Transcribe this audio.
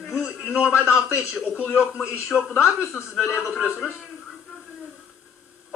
Bu normalde hafta içi okul yok mu, iş yok mu? Ne yapıyorsunuz siz böyle evde oturuyorsunuz?